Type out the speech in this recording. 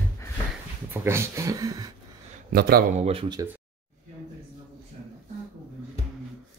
Pokaż. Na prawo mogłaś uciec.